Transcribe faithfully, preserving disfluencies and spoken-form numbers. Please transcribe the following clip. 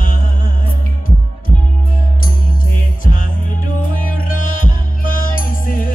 ย ทุ่มเทใจด้วยรักไม่เสื่อ